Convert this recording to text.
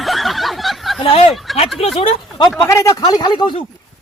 એટલે એ 5 કિલો છોડે હવે પકડે તો ખાલી ખાલી કહું છું.